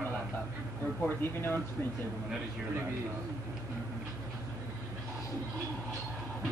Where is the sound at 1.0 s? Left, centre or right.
Left.